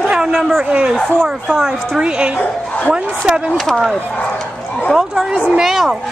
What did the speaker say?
Pound number A4538175. Boldar is male.